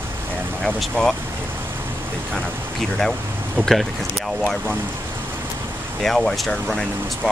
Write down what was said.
And my other spot, they kind of petered out. Okay. Because the alewife started running in the spot.